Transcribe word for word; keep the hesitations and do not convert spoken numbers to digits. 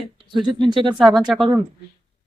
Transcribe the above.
Sujit Minchekar साहेबांच्याकडून.